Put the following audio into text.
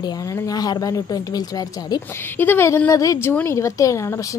ആണ്. ഞാൻ hair band ഇട്ടു, എനിക്ക് വലിച്ചു വാരി ചാടി. ഇത് വരുന്നത് ജൂൺ 27-നാണ്. പക്ഷെ.